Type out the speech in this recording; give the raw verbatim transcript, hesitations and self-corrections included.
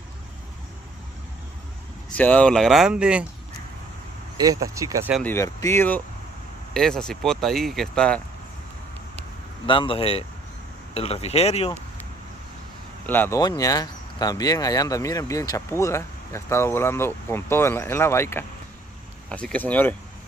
Se ha dado la grande. Estas chicas se han divertido. Esa cipota ahí que está dándose el refrigerio. La doña también allá anda, miren, bien chapuda. Ha estado volando con todo en la, en la baica. Así que, señores,